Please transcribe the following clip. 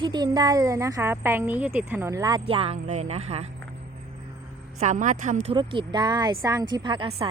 ที่ดินได้เลยนะคะ แปลงนี้อยู่ติดถนนลาดยางเลยนะคะ สามารถทำธุรกิจได้สร้างที่พักอาศัย